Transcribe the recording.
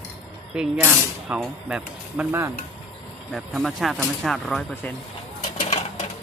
ปิ้งย่างเผาแบบบ้านๆแบบธรรมชาติธรรมชาติ100%